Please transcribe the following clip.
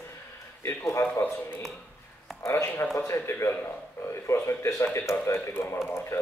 Երկու հատված ունի։ Առաջին հատվածը հետևյալն է, երբ որ ասում ենք տեսակետ արտահայտելու համար մարդ է։